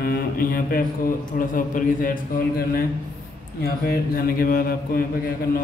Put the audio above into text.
यहाँ पे आपको थोड़ा सा ऊपर की साइड स्क्रॉल करना है। यहाँ पे जाने के बाद आपको यहाँ पे क्या करना।